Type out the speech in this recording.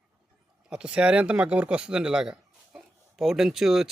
మొత్తం శారీ అంతా మగ్గం వర్క్ వస్తుందండి. ఇలాగా పౌటంచు.